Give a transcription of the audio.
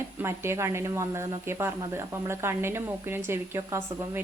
മറ്റേ കണ്ണിനും വന്നതെന്നൊക്കെ പറഞ്ഞത്. അപ്പോൾ നമ്മൾ കണ്ണിനും മൂക്കിനും ചെവിക്കൊക്കെ അസുഖം.